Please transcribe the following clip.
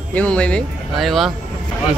ये मुंबई में, अरे वाह।